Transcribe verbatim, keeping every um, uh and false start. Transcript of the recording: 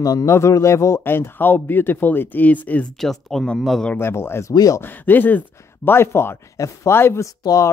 Another level, and how beautiful it is is just on another level as well. This is by far a five star.